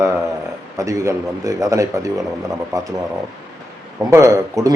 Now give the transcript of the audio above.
பதிவுகள் வந்து வேதனை பதிவுகளை வந்து நம்ம பார்த்துன்னு வரோம். ரொம்ப கொடுமை.